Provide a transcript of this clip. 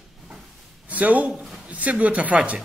Sɛ wo sɛbi wo tafrakyɛ.